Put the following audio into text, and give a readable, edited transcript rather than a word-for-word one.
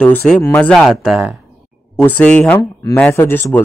तो उसे मज़ा आता है, उसे ही हम मैसोचिस्ट बोलते।